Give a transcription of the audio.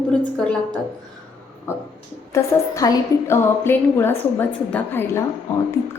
रुचकर लागतात. तसंच थालीपीठ प्लेन गुळासोबतसुद्धा खायला तितकं.